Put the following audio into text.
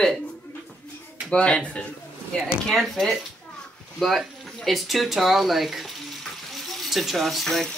But can fit. Yeah, it can fit, but it's too tall, like, to trust. Like,